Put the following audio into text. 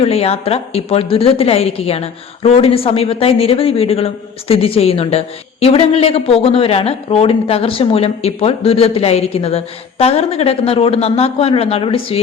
യാത്ര ഇപ്പോൾ ദുരിതത്തിലായിരിക്കുകയാണ്. റോഡിന് സമീപത്തായി നിരവധി വീടുകളും സ്ഥിതി ചെയ്യുന്നുണ്ട്. ഇവിടങ്ങളിലേക്ക് പോകുന്നവരാണ് റോഡിന്റെ തകർച്ച മൂലം ഇപ്പോൾ ദുരിതത്തിലായിരിക്കുന്നത്. തകർന്നു കിടക്കുന്ന റോഡ് നന്നാക്കുവാനുള്ള നടപടി.